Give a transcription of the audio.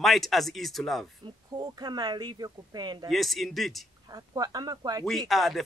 Might as he is to love. Mkuu kama alivyo kupenda. Yes, indeed. Ama kwa hakika We are the